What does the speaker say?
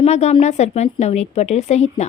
ગામના સરપંચ નવનીત પટેલ સહિતના.